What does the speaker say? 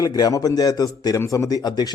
ഗ്രാമപഞ്ചായത്ത് സ്ഥിരം സമിതി അധ്യക്ഷൻ.